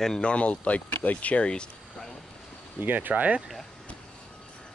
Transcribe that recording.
And normal like cherries. Try one. You gonna try it? Yeah.